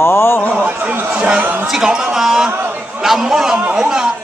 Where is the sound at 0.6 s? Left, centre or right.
Right.